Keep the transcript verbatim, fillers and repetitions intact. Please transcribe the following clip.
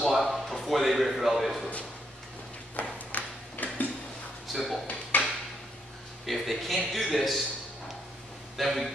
Squat before they rear foot elevated foot. Simple. If they can't do this, then we